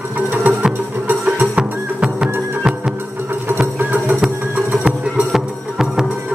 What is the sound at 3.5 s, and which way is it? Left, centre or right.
Music, right.